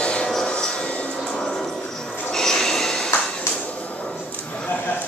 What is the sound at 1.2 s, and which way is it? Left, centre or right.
Music, centre.